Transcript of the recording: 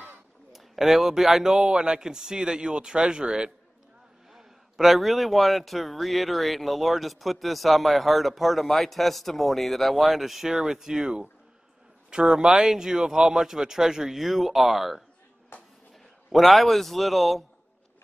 And it will be, I know and I can see that you will treasure it. But I really wanted to reiterate, and the Lord just put this on my heart, a part of my testimony that I wanted to share with you, to remind you of how much of a treasure you are. When I was little,